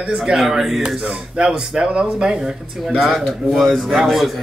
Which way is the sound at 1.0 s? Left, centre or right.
Centre.